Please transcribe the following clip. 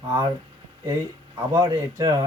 আর এই আবার এটা।